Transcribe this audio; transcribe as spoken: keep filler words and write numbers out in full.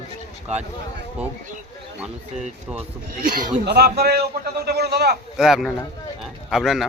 কাজ হোক, মানুষের একটু অসুবিধা একটু হচ্ছে। দাদা, আপনার নাম? হ্যাঁ। আপনার নাম?